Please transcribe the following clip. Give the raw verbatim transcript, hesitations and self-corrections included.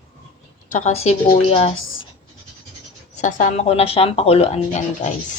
Tsaka sibuyas. Sasama ko na siyang pakuluan yan guys.